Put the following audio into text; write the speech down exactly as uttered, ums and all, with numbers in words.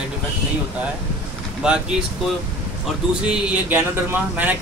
Effect नहीं होता है। बाकी इसको और दूसरी ये गैनोडर्मा मैंने।